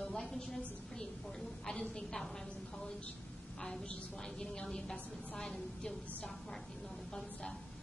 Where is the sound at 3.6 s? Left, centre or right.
Centre.